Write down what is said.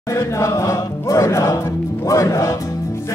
Hola, hola.